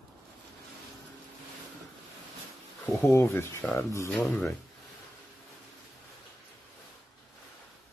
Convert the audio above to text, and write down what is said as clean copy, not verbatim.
Ô, vestiário dos homens, velho.